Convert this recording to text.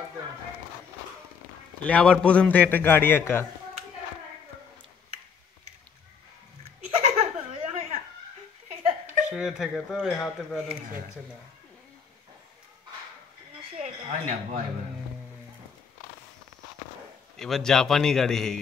লে আবার প্রথম থেকে একটা গাড়ি আঁকা। শুয়ে থেকে তো ওই হাতে ব্যালেন্স হচ্ছে না। হয় না, ভয়। এবার জাপানি গাড়ি হয়ে।